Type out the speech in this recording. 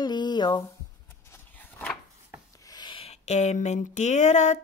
Lío. É mentira.